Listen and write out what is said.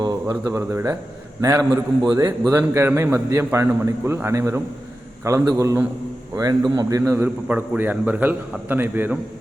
வருத்தப்படுறதை விட நேரம் இருக்கும்போதே புதன்கிழமை மதியம் 12 மணிக்குள் அனைவரும் கலந்து கொள்ளும் வேண்டும் அப்படின்னு விருப்பப்படக்கூடிய அன்பர்கள் அத்தனை பேரும்.